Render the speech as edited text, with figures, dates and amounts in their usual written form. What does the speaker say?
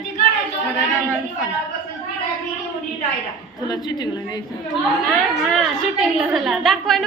तुला शूटिंगला न्यायचं. हा, शूटिंगला चला दाखवाय.